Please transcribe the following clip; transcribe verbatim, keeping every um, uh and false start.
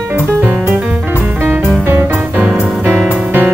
(no speech)